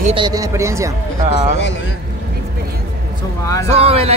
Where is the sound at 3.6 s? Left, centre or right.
Right.